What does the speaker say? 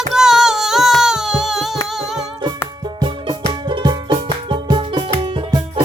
গো।